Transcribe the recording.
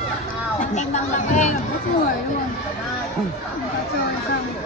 Em băng băng em mất người luôn. Ta chơi xong.